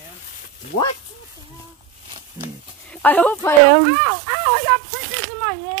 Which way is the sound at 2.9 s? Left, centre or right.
Centre.